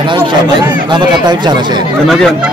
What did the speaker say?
Naba katai bichara se. Nogen.